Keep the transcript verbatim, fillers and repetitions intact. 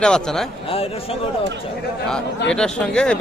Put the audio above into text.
এটা বাচ্চা না? হ্যাঁ, এটার সঙ্গে ওটা বাচ্চা। আর এটার সঙ্গে।